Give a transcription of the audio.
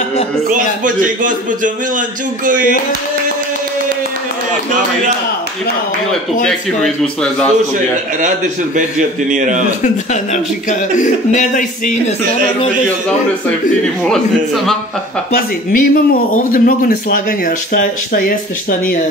Gospođe i gospođo, Milan Ćuković! Ipak Miletu Kekinu idu sve zasluge. Slušaj, Rade Šerbedžija ti nije ravan. Da, znači, ne daj se Ines, ono, ne daj se. Za one sa jeftinim ulaznicama. Pazi, mi imamo ovde mnogo neslaganja šta jeste, šta nije.